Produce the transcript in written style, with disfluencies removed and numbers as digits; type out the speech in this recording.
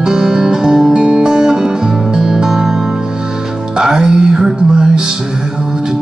I hurt myself.